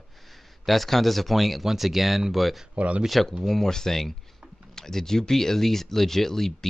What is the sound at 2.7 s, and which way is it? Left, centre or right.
Speech, right.